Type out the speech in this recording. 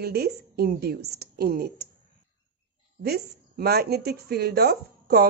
Is induced in it. This magnetic field of